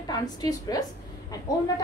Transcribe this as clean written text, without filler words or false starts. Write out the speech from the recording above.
একটা unstitch dress and ওড়নাটা।